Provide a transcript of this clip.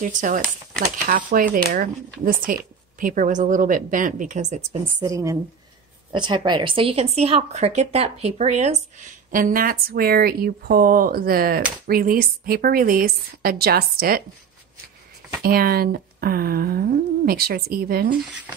Till it's like halfway there. This paper was a little bit bent because it's been sitting in the typewriter. So you can see how crooked that paper is. And that's where you pull the release, paper release, adjust it, and make sure it's even.